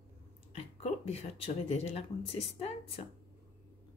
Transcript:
Ecco, vi faccio vedere la consistenza.